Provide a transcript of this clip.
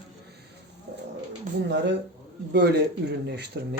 Bunları böyle ürünleştirmeyi.